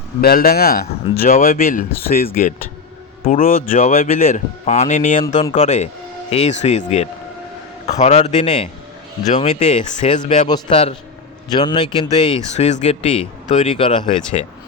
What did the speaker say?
Beldanga জবাইবিল switch gate, পুরো জবাইবিলের পানি নিয়ন্ত্রণ করে এই সুইচ গেট। খরার দিনে জমিতে সেচ ব্যবস্থার জন্যই কিন্তু এই সুইচ গেটটি তৈরি করা হয়েছে।